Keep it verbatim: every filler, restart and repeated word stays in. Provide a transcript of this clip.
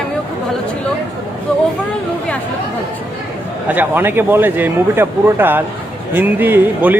Cameo খুব ভালো ছিল। তো ওভারঅল মুভি আসলে খুব ভালো ছিল। আচ্ছা, অনেকে বলে যে এই মুভিটা পুরোটা হিন্দি বলি।